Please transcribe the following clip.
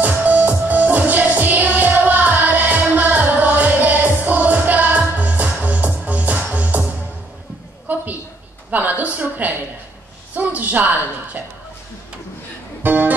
Cu ce știu eu oare mă voi descurca? Copii, v-am adus lucrările. Sunt jalnice.